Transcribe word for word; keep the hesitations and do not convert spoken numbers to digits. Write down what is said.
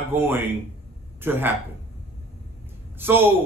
Going to happen. So